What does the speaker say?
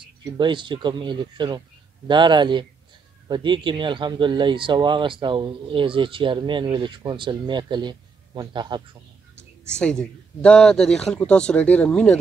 چې 22 چې کوم الیکشن دا رالی، په دې کې مې الحمدلله حصه واغسته او ایز ای چیئرمین ویلیج کونسل میکلې منتخب شوم. صحیح دی. دا د دې خلکو تاسو سره ډېره مینه.